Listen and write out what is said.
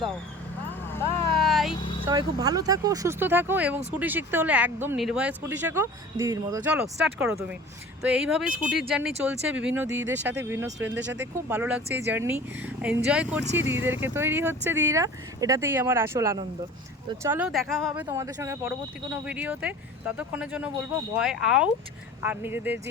দাও, বাই। সবাই খুব ভালো থাকো, সুস্থ থাকো এবং স্কুটি শিখতে হলে একদম নির্ভয়ে স্কুটি শেখো দিদির মতো। চলো স্টার্ট করো তুমি। তো এইভাবে স্কুটির জার্নি চলছে বিভিন্ন দিদিদের সাথে, বিভিন্ন স্টুডেন্টদের সাথে। খুব ভালো লাগছে এই জার্নি, এনজয় করছি। দিদিদেরকে তৈরি হচ্ছে দিদিরা, এটাতেই আমার আসল আনন্দ। তো চলো দেখা হবে তোমাদের সঙ্গে পরবর্তী কোনো ভিডিওতে। ততক্ষণের জন্য বলবো ভয় আউট, আর নিজেদের যে